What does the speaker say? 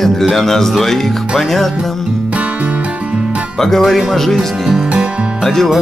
Для нас двоих понятном. Поговорим о жизни, о делах.